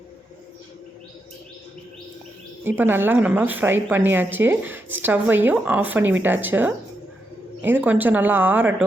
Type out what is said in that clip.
இப்போ நல்லா நம்ம ஃப்ரை பண்ணியாச்சு. ஸ்டவ்வையும் ஆஃப் பண்ணி விட்டாச்சு. இது கொஞ்சம் நல்லா ஆறட்டும்.